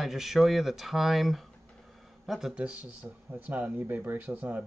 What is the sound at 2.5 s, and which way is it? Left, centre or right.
Speech, centre.